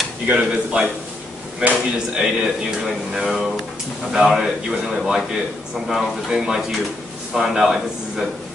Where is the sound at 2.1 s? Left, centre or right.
Centre.